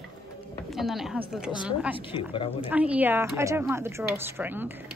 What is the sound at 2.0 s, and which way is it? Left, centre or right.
Speech, centre.